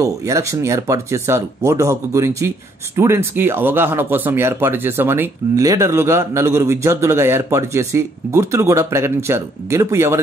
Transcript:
Election ఏర్పాటు చేశారు. Vote హక్కు గురించి స్టూడెంట్స్ కి అవగాహన కోసం ఏర్పాటు చేశామని లీడర్లుగా నలుగురు విద్యార్థులుగా ఏర్పాటు చేసి గుర్తులు కూడా ప్రకటించారు. గెలుపు ఎవరి